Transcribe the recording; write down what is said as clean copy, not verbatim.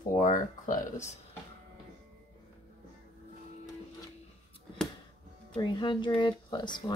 For clothes. 300 plus